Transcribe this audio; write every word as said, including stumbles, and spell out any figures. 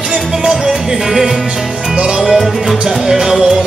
Clipping my wings, but I wanna be tight, I wanna.